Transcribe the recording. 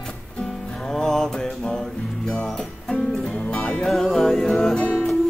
Ave Maria, Laia, laia.